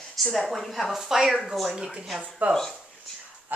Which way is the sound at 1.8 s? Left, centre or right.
Centre.